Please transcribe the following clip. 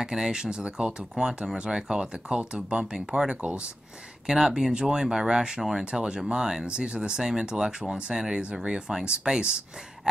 Machinations of the cult of quantum, or as I call it, the cult of bumping particles, cannot be enjoined by rational or intelligent minds. These are the same intellectual insanities of reifying space,